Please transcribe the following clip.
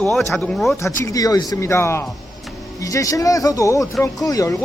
자동으로 닫히게 되어 있습니다. 이제 실내에서도 트렁크 열고